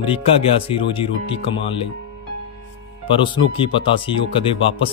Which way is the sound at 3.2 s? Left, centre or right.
Centre.